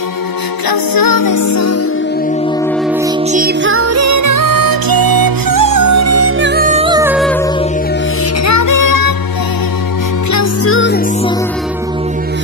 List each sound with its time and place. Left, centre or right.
0.7 s music: left
3.3 s music: right; by 7.4 s centre
8.5 s music: left
10.3 s music: left